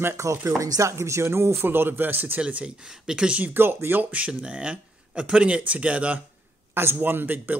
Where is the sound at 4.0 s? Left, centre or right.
Right.